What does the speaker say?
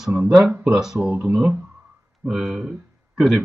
Da burası olduğunu görebiliriz.